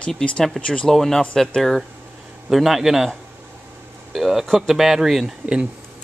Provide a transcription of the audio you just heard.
Keep these temperatures low enough that they're not gonna cook the battery and